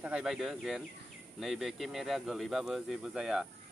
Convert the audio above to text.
थाखाय बायदो जेन नैबे केमेराया गोलैबाबो जेबो जाया।